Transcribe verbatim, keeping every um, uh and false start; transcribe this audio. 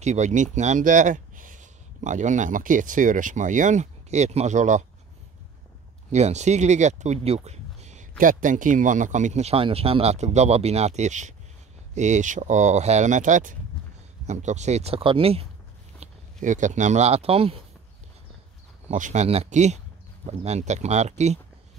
Ki, vagy mit nem, de nagyon nem. A két szőrös majd jön, két mazsola, jön Szigliget, tudjuk. Ketten kim vannak, amit sajnos nem látok, Davabinát és, és a Helmetet. Nem tudok szétszakadni. Őket nem látom. Most mennek ki, vagy mentek már ki.